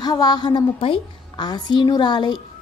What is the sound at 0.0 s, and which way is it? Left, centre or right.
A woman's voice, centre.